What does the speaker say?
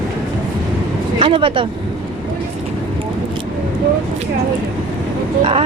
Ano ba to? Ah.